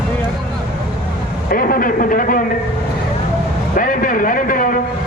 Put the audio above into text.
కొంచెం వెనక్కి ఉండండి. లైన్ పేరు ఎవరు?